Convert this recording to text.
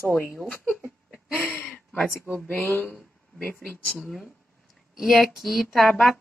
Sou eu. Mas ficou bem, bem fritinho. E aqui tá a batata.